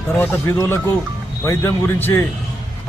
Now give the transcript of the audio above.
తర్వాత బీదోళ్లకు వైద్యం గురించి.